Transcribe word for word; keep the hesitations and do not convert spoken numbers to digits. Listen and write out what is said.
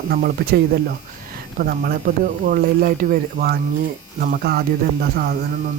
നമ്മളിപ്പോൾ ചെയ്തല്ലോ. അപ്പോൾ നമ്മളിപ്പോൾ ഇത് ഓൺലൈനിലായിട്ട് വരും വാങ്ങി നമുക്ക് ആദ്യം ഇത് എന്താ സാധനം എന്നൊന്നും.